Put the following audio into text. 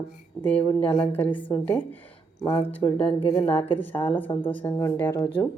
దేవుణ్ణి అలంకరిస్తుంటే మాకు చూడడానికి అయితే నాకైతే చాలా సంతోషంగా ఉండే ఆ రోజు.